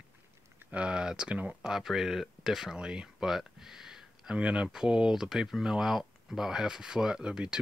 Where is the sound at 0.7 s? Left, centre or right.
Centre.